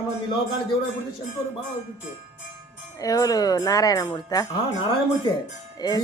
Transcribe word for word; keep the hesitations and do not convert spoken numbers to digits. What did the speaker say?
మీ లోకాన్ని దేవుడు పుడితే శంతోరు బాగా పుట్టే. ఎవరు, నారాయణమూర్తా? ఆ నారాయణమూర్తే.